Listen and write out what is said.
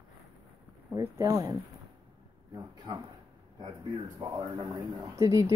Where's Dylan? No, come. Dad's beard's bothering him right now. Did he do